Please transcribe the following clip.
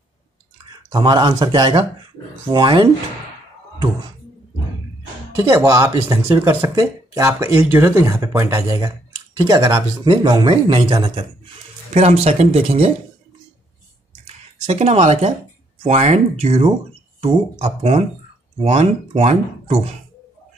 तो हमारा आंसर क्या आएगा, 0.2। ठीक है, वो आप इस ढंग से भी कर सकते हैं कि आपका एक जीरो है तो यहाँ पे पॉइंट आ जाएगा। ठीक है, अगर आप इतने लॉन्ग में नहीं जाना चाहते। फिर हम सेकंड देखेंगे। सेकंड हमारा क्या है, 0.02 अपॉन 1.2।